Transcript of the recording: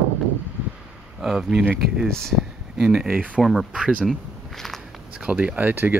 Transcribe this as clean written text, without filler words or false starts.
Of Munich is in a former prison. It's called the Alte